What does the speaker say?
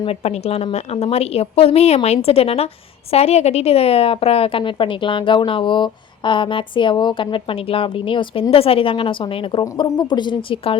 Convert பண்ணிக்கலாம் நம்ம. அந்த மாதிரி எப்போதுமே என் மைண்ட் செட் என்னென்னா, சாரியை கட்டிட்டு இதை அப்புறம் கன்வெர்ட் பண்ணிக்கலாம், கவுனாவோ மேக்ஸியாவோ கன்வெர்ட் பண்ணிக்கலாம் அப்படின்னு யோசிப்பேன். இந்த சாரி தாங்க நான் சொன்னேன், எனக்கு ரொம்ப ரொம்ப பிடிச்சிருந்துச்சி.